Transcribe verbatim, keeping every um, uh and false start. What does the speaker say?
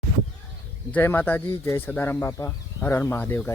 Jay Mataji, Jay Sadaram Bapa, Har Har Mahadev.